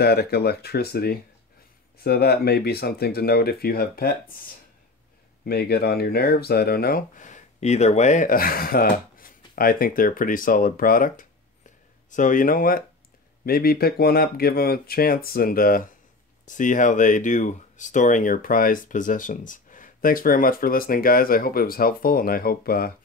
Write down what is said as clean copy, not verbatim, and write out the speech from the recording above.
Static electricity. So that may be something to note if you have pets. May get on your nerves, I don't know. Either way, I think they're a pretty solid product. So you know what? Maybe pick one up, give them a chance, and see how they do storing your prized possessions. Thanks very much for listening, guys. I hope it was helpful, and I hope